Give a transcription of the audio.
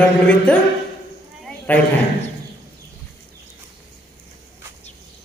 With the right hand.